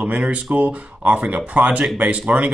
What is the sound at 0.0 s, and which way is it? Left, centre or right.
Speech, right.